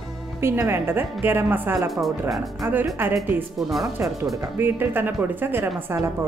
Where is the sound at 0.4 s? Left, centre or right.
Right.